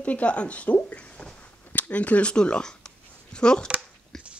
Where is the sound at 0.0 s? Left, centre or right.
Left.